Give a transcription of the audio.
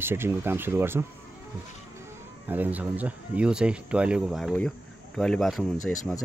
सेटरिङको काम सुरु गर्छौँ। यहाँ देख्न सक्नुहुन्छ, यो चाहिँ टोयलेटको भाग हो। यो टोयलेट बाथरुम हुन्छ यसमा चाहिँ।